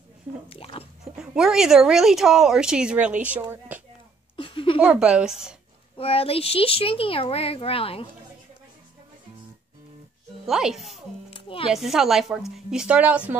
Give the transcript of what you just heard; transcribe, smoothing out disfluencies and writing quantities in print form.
Yeah. We're either really tall or she's really short. Or both. Or at least she's shrinking or we're growing. Life. Yeah. Yes, this is how life works. You start out small.